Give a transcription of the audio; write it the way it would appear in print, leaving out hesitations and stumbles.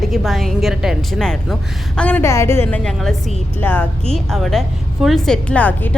ഡാഡിക്ക് ഭയങ്കര ടെൻഷനായിരുന്നു. അങ്ങനെ ഡാഡി തന്നെ ഞങ്ങളെ സീറ്റിലാക്കി അവിടെ ഫുൾ സെറ്റിലാക്കിയിട്ട്.